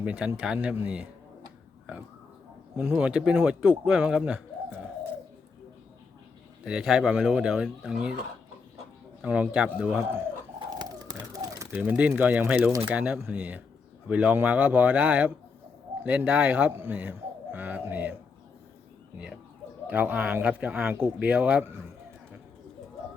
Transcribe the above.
เป็นชั้นๆครับนี่ ครับ มันหัวจะเป็นหัวจุกด้วยมั้งครับนะ แต่จะใช่ป่ะไม่รู้เดี๋ยวตรงนี้ ต้องลองจับดูครับ หรือมันดิ้นก็ยังไม่รู้เหมือนกันนะครับนี่เอาไปลองมาก็พอได้ครับ เล่นได้ครับนี่ครับนี่ เจ้าอ่างครับเจ้าอ่างกุกเดียวครับ